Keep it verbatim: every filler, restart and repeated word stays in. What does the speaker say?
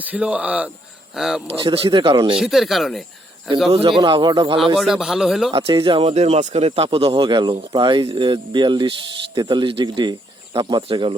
ছিল আহ, আহ, সেটা শীতের কারণে। শীতের কারণে। কিন্তু যখন আবহাওয়াটা ভালো হয়েছে- আবহাওয়াটা ভালো হলো। আচ্ছা, এই যে আমাদের মাঝখানে তাপদাহ গেল, প্রায় বিয়াল্লিশ তেতাল্লিশ ডিগ্রি তাপমাত্রা গেল।